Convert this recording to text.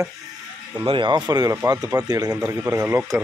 இந்த மாதிரி ஆஃபர்களை பார்த்து பார்த்து எடுங்க. இந்த இருக்கு பாருங்கள் லோக்கர்.